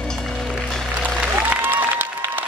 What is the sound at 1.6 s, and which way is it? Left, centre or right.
Applause, right.